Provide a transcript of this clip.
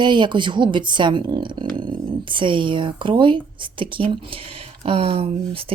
Якось губиться цей крой з таким.